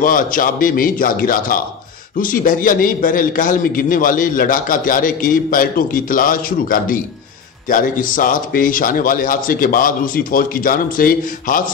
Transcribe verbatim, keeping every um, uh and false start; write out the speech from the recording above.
चाबे में जा गिरा था। रूसी बहरिया ने बहर काहिल में गिरने वाले लड़ाका त्यारे के पायलटों की तलाश शुरू कर दी। त्यारे के साथ पेश आने वाले हादसे के बाद रूसी फौज की जानिब से हादसे।